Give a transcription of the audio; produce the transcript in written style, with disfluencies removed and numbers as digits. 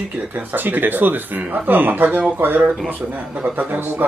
域で検索できて、地域で、そうです。あとはまあ多言語化やられてますよね。だから多言語化。